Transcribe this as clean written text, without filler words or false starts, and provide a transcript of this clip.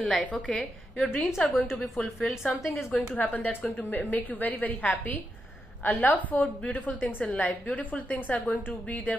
Life, okay, your dreams are going to be fulfilled. Something is going to happen that's going to make you very, very happy. A love for beautiful things in life. Beautiful things are going to be there.